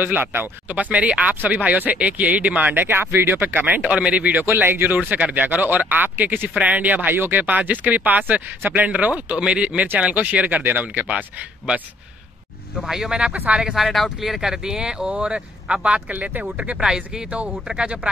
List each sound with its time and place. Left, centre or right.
0.0 s speech: right
0.7 s speech: right
2.7 s speech: right
3.6 s speech: right
4.6 s speech: right
10.6 s speech: right
11.1 s speech: right
12.8 s speech: centre
13.7 s speech: centre; by 16.0 s right
16.1 s speech: right
16.7 s speech: centre